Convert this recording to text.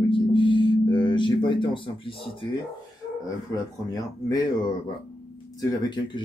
J'ai pas été en simplicité pour la première, mais voilà, c'est avec elle que j'ai.